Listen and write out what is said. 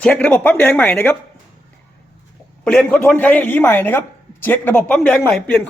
เช็คระบบปั๊มแดงใหม่นะครับ เปลี่ยน control ไคหลีใหม่นะครับ เช็คระบบปั๊มแดงใหม่เปลี่ยน